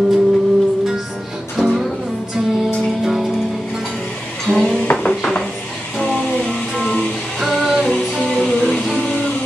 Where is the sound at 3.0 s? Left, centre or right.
Centre.